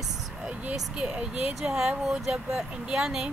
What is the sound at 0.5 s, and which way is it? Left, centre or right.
A woman's voice, centre.